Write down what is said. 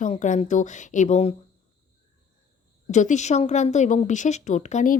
সংক্রান্ত এবং জ্যোতিষ সংক্রান্ত এবং বিশেষ টোটকা নিয়ে।